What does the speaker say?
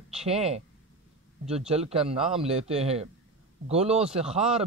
हैं जो जलकर नाम लेते हैं, गुलों से खार।